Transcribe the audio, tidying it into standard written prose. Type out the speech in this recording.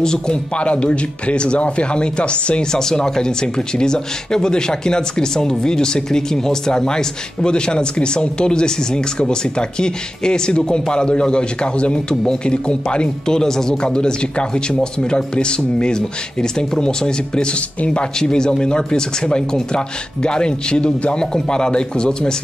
Uso comparador de preços, é uma ferramenta sensacional que a gente sempre utiliza. Eu vou deixar aqui na descrição do vídeo, você clica em mostrar mais, eu vou deixar na descrição todos esses links que eu vou citar aqui. Esse do comparador de aluguel de carros é muito bom, que ele compara em todas as locadoras de carro e te mostra o melhor preço mesmo. Eles têm promoções e preços imbatíveis, é o menor preço que você vai encontrar garantido. Dá uma comparada aí com os outros, mas